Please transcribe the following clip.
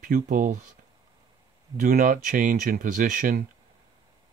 Pupils do not change in position.